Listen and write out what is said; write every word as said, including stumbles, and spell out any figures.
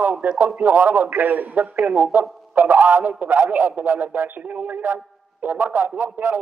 Dee kolkii horeba dadkeenu dad tabcaamay, tabcaday, dagaala daashaday weeyaan. Markaas waqti yar.